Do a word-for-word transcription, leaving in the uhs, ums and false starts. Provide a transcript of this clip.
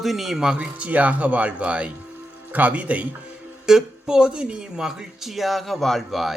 நீ மகிழ்ச்சியாக வாழ்வாய்? கவிதை. எப்போது நீ மகிழ்ச்சியாக வாழ்வாய்?